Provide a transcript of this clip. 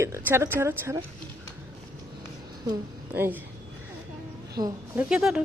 ছাড়ো ছাড়ো ছাড়ো। এই ঢুকিয়ে দাও।